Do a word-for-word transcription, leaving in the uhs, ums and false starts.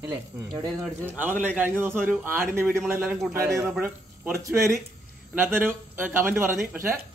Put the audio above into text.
അല്ലേ? എവിടെയായിരുന്നു പഠിച്ചത്? അതല്ലേ, കഴിഞ്ഞ ദിവസം ഒരു ആടിന്റെ വീഡിയോ നമ്മളെല്ലാവരും കൂട്ടായിട്ട് ചെയ്തപ്പോൾ കുറച്ച് പേര് അതിനകത്തൊരു കമന്റ് പറഞ്ഞ്, പക്ഷെ.